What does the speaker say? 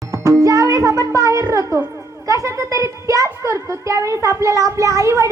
ज्यावेळेस आपण बाहेर राहतो, कशाचा तरी त्याग करतो, त्यावेळेस आपल्याला आपल्या आई.